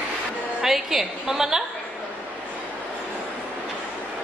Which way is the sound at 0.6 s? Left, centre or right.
Centre.